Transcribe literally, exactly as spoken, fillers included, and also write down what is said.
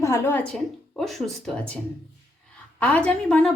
ভালো আছেন ও সুস্থ আছেন। আজ আমি বানাবো।